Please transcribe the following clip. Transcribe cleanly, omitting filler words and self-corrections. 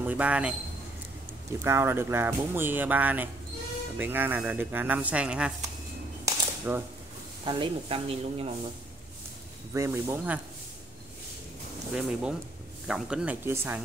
13 này, chiều cao là được là 43 này, bề ngang này là được 5 cm này ha. Rồi thanh lý 100.000 luôn nha mọi người. V14 ha, V14 gọng kính này chưa xài.